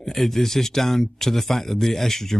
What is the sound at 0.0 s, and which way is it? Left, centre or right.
Speech, centre.